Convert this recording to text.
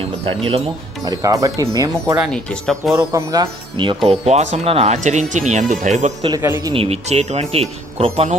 మేము ధన్యులము. మరి కాబట్టి మేము కూడా నీకు ఇష్టపూర్వకంగా నీ యొక్క ఉపవాసములను ఆచరించి నీ యందు భయభక్తులు కలిగి నీవిచ్చేటువంటి కృపను.